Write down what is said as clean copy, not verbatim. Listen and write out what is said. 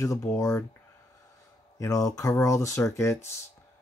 Of the board, you know, cover all the circuits.